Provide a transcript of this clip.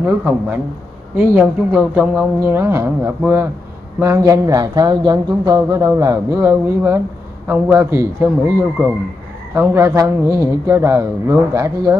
Nước hùng mạnh, ý dân chúng tôi trông ông như nắng hạn gặp mưa, mang danh là thơ dân chúng tôi có đâu lời biết ơn quý mến. Ông Hoa Kỳ thương Mỹ vô cùng, ông ra thân nghĩa hiệp cho đời luôn cả thế giới.